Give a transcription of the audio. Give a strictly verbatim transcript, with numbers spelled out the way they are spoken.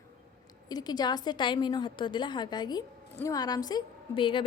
ಇದಕ್ಕೆ ಜಾಸ್ತಿ ಟೈಮ್ ಏನೂ ಹತ್ತೋದಿಲ್ಲ, ಹಾಗಾಗಿ ನೀವು ಆರಾಮ್ಸೆ ಬೇಗ.